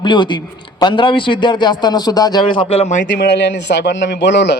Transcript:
होती. 15-20 विद्यार्थी असताना सुद्धा ज्यावेळेस आपल्याला माहिती मिळाली आणि साहेबांना मी बोलवलं.